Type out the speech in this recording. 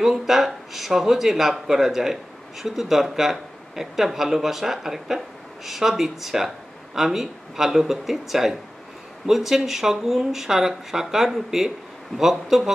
এবং তা সহজে লাভ করা যায়, শুধু দরকার একটা ভালোবাসা আর একটা সদিচ্ছা, আমি ভালো হতে চাই। বলছেন সগুণ সাকার রূপে ভক্ত।